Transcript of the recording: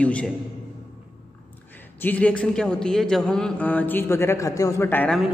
Use है। चीज reaction क्या होती है, जब हम चीज़ वगैरह खाते हैं उसमें टायरामिन।